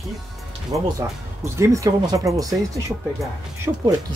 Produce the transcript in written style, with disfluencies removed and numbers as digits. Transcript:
Aqui, vamos lá. Os games que eu vou mostrar pra vocês, deixa eu pegar, deixa eu pôr aqui.